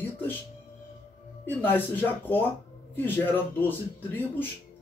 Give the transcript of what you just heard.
E nasce Jacó, que gera 12 tribos.